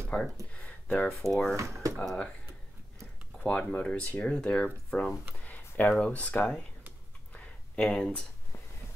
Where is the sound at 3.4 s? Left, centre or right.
Left.